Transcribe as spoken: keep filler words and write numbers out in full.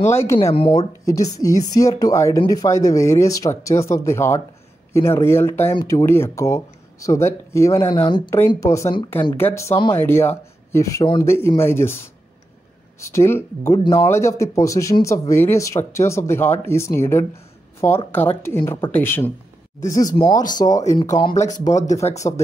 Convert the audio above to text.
Unlike in M mode, it is easier to identify the various structures of the heart in a real-time two D echo so that even an untrained person can get some idea if shown the images. Still, good knowledge of the positions of various structures of the heart is needed for correct interpretation. This is more so in complex birth defects of the